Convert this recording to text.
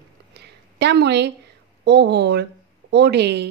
त्यामुळे ओहोळ, ओढे.